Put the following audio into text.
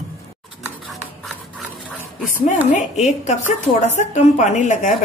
इसमें हमें 1 कप से थोड़ा सा कम पानी लगा है।